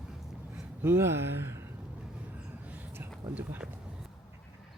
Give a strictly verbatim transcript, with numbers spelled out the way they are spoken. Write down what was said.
우와. 자, 만져봐.